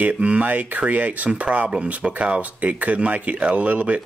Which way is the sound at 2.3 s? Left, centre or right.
Right.